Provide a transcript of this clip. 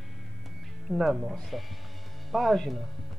Na nossa página.